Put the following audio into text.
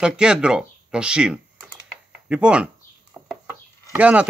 Το κέντρο, το συν. Λοιπόν, για να το